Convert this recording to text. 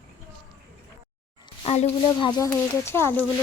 আলুগুলো ভাজা হয়ে গেছে, আলুগুলো।